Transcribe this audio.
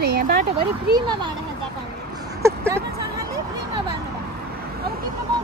यहाँ बाटोभरि फ्रीमा बाँडेको जापानले, जापान सरकारले फ्रीमा बाँड्नु भयो। अब किन्न।